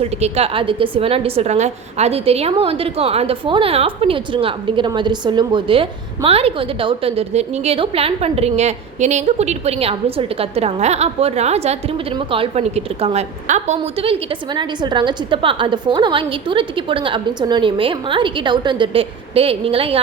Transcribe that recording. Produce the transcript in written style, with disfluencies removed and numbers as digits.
சொல்லிட்டு கேட்க, அதுக்கு சிவனாண்டி சொல்கிறாங்க, அது தெரியாமல் வந்திருக்கோம், அந்த ஃபோனை ஆஃப் பண்ணி வச்சிருங்க அப்படிங்கிற மாதிரி சொல்லும்போது மாரிக்கு வந்து டவுட் வந்துடுது. நீங்கள் ஏதோ பிளான் பண்ணுறீங்க, என்னை எங்கே கூட்டிகிட்டு போகிறீங்க அப்படின்னு சொல்லிட்டு கத்துறாங்க. அப்போது ராஜா திரும்ப திரும்ப கால் பண்ணிக்கிட்டு இருக்காங்க. அப்போ முத்துவேல் கிட்ட சிவனாண்டி சொல்கிறாங்க, சித்தப்பா அந்த ஃபோனை வாங்கி தூரத்துக்கு போடுங்க அப்படின்னு சொன்னோன்னே மாரிக்கு டவுட் வந்துட்டு, டே நீங்களாம்.